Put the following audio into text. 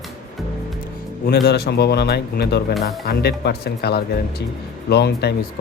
গুনে ধরার সম্ভাবনা নাই, গুনে ধরবে না। 100% colour guarantee, long time use.